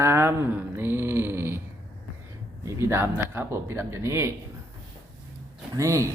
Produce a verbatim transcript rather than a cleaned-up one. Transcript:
ำนี่ นี่พี่ดำนะครับผมพี่ดำอยู่นี่ นี่